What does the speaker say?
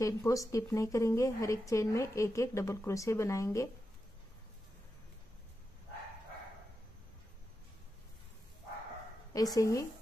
Chain को skip नहीं करेंगे, हर एक चेन में एक एक डबल क्रोशे बनाएंगे। ऐसे ही।